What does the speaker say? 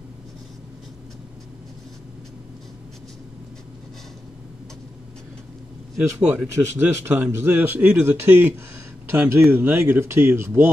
Is what? It's just this times this. E to the t times e to the negative t is 1.